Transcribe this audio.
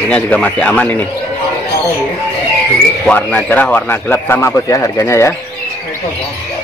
Ini juga masih aman ini. Warna cerah, warna gelap sama bos ya harganya ya.